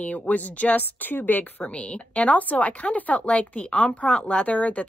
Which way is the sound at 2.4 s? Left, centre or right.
Left.